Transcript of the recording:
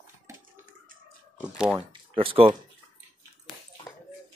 Good boy. Let's go.